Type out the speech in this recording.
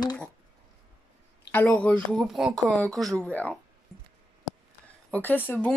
Alors, je vous reprends quand je l'ai ouvert. Ok, c'est bon.